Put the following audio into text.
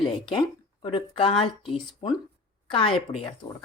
ഇതിലേക്ക് ഒരു 1/4 ടീസ്പൂൺ കായപ്പൊടി ചേർത്ത് കൊടുക്കാം.